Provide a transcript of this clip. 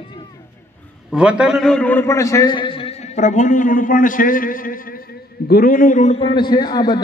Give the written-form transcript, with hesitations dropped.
વતનનું ઋણ પણ છે, પ્રભુનું ઋણ પણ છે, ગુરુનું ઋણ પણ છે. આ બધા.